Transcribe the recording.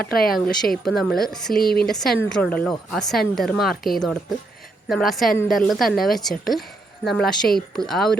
Triangle shape നമ്മൾ സ്ലീവിന്റെ centre ഉണ്ടല്ലോ, ആ സെൻറ്റർ മാർക്ക് ചെയ്ത് കൊടുത്ത് നമ്മൾ ആ സെൻറ്ററിൽ തന്നെ വെച്ചിട്ട് നമ്മൾ ആ ഷേപ്പ് ആ ഒരു.